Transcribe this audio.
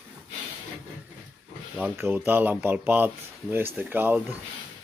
L-am căutat, l-am palpat, nu este cald.